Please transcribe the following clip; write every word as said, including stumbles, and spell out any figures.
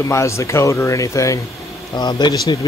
Optimize the code or anything. Um, they just need to be.